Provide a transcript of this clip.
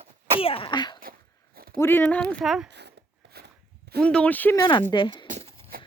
이야. 우리는 항상 운동을 쉬면 안 돼.